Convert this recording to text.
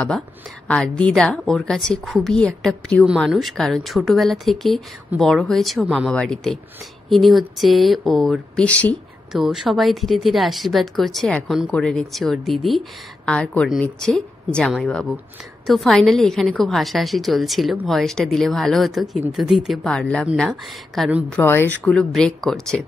বাবা। আর দিদা ওর কাছে খুবই একটা প্রিয় মানুষ, কারণ ছোটবেলা থেকে বড় হয়েছে ও মামা বাড়িতে। ইনি হচ্ছে ওর পিসি। তো সবাই ধীরে ধীরে আশীর্বাদ করছে, এখন করে নিচ্ছে ওর দিদি আর করে নিচ্ছে জামাইবাবু। তো ফাইনালি এখানে খুব হাসাহাসি চলছিল, ভয়েসটা দিলে ভালো হতো কিন্তু দিতে পারলাম না, কারণ ভয়েসগুলো ব্রেক করছে।